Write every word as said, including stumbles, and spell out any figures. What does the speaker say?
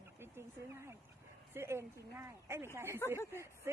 จริงๆ ซื้อง่าย ซื้อเองกินง่าย เอ้ยไม่ใช่ซื้อซื้อ